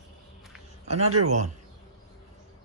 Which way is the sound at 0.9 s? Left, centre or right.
Right.